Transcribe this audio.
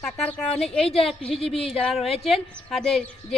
থাকার কারণে এই যে কৃষিজীবী যারা রয়েছেন তাদের যে।